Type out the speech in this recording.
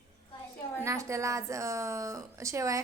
नाश्त्याला आज शेवया.